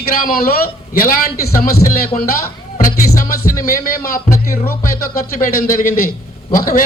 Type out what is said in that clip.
గ్రామంలో ఎలాంటి సమస్య లేకుండా ప్రతి సమస్యని మేమే మా ప్రతి రూపాయితో ఖర్చు పెట్టడం జరిగింది. ఒకవేళ.